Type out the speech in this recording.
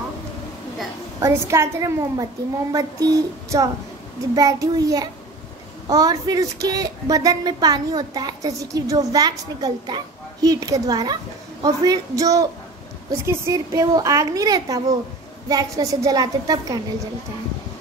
और इसका आंसर है मोमबत्ती। मोमबत्ती बैठी हुई है और फिर उसके बदन में पानी होता है, जैसे कि जो वैक्स निकलता है हीट के द्वारा, और फिर जो उसके सिर पे वो आग नहीं रहता, वो वैक्स वैसे जलाते तब कैंडल जलता है।